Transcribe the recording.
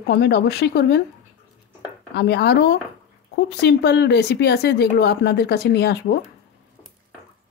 Comment অবশ্যই করবেন। আমি আরও খুব সিম্পল রেসিপি আছে যেগুলো আপনাদের কাছে নিয়ে আসবো।